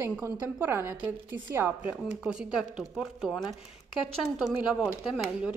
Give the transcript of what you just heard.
In contemporanea ti si apre un cosiddetto portone che è 100.000 volte meglio.